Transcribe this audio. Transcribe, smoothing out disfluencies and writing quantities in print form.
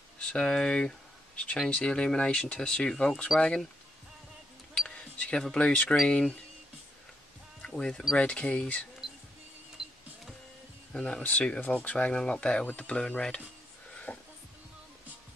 So let's change the illumination to suit Volkswagen. So you can have a blue screen with red keys, and that would suit a Volkswagen a lot better with the blue and red.